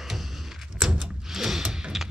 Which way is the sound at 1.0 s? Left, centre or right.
Centre.